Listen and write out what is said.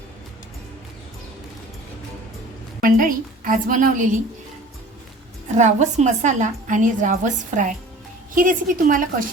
मंडळी, आज बनवलेली रावस मसाला आणि रावस फ्राय ही रेसिपी तुम्हाला कशी